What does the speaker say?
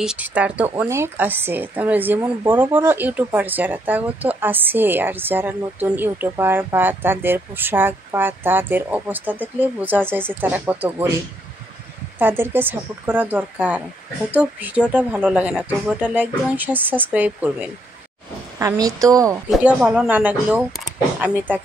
তার তো অনেক আছে। তারপরে যেমন বড় বড় ইউটিউবার যারা, তাগো তো আছে। আর যারা নতুন ইউটিউবার বা তাদের পোশাক বা তাদের অবস্থা দেখলে বোঝা যায় যে তারা কত গরিব, তাদেরকে সাপোর্ট করা দরকার। হয়তো ভিডিওটা ভালো লাগে না, তবুও একটা লাইক দেবেন, সাবস্ক্রাইব করবেন। আমি তো ভিডিও ভালো না লাগলেও আমি তাকে।